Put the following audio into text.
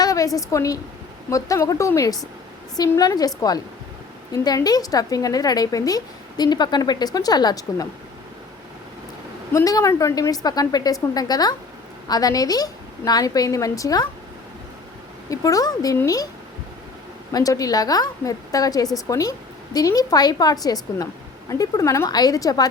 వేసేసుకొని మొత్తం ఒక 2 మినిట్స్ సిమ్లోనే చేసుకోవాలి. ఇంతే అండి, స్టఫింగ్ అనేది రెడీ అయిపోయింది. దీన్ని పక్కన పెట్టేసుకొని చల్లార్చుకుందాం. ముందుగా మనం 20 మినిట్స్ పక్కన పెట్టేసుకుంటాం కదా, అదనేది నానిపోయింది మంచిగా. ఇప్పుడు దీన్ని మంచిగా ఇలాగా మెత్తగా చేసేసుకొని దీనిని 5 పార్ట్స్ చేసుకుందాం. అంటే ఇప్పుడు మనం 5 చపాతీ.